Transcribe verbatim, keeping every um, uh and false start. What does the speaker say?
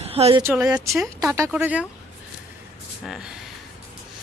চলে যাচ্ছে, টাটা করে যাও। হ্যাঁ।